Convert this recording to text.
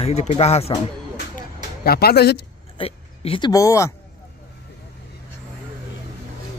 Aí depois da ração. Rapaz, é gente boa.